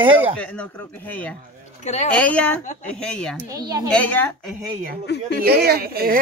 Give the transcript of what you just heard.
Es ella. No creo que es ella. Creo. Ella es ella. Ella es ella. Ella es ella. Y ella es ella.